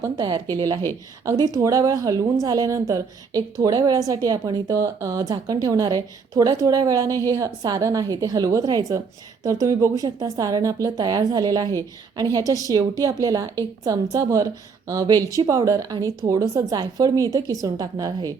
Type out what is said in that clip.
आपण तयार केलेला आहे. अगदी थोडा वेळ हलवून झाल्यानंतर एक थोड्या वेळासाठी आपण इथं झाकण ठेवणार आहे. थोड्या थोड्या वेळाने हे सारण आहे ते हलवत राहायचं. तर तुम्ही बघू शकता सारण आपलं तयार झालेलं आहे. आणि ह्याच्या शेवटी आपल्याला एक चमचाभर वेलची पावडर आणि थोडंसं जायफळ मी इथं किसून टाकणार आहे.